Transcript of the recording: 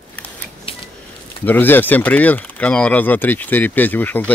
Друзья, всем привет! Канал раз, два, три, четыре, пять вышел.